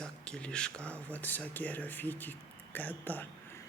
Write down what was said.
Всякі ліжка, от всякі графіті кета.